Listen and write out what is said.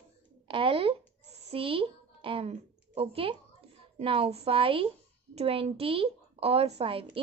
LCM. Okay, now 5, 20 or 5.